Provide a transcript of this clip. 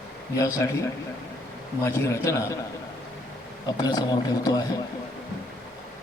यासाठी माझी रचना आपल्यासमोर ठेवतो आहे.